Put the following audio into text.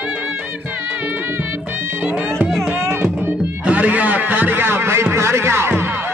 تاڑیاں، تاڑیاں بھائی، تاڑیاں۔